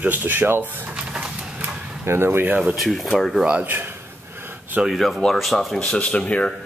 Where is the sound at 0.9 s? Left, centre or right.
Right.